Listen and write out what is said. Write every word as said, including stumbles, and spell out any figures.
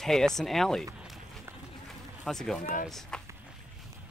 Mateus and Allie. How's it going, guys?